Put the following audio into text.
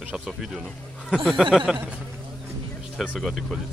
Ich hab's auf Video, ne? Ich teste sogar die Qualität.